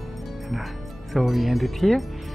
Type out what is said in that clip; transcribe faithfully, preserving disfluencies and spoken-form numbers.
So we ended here.